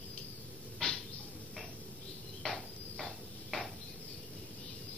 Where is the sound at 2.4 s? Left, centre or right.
Centre.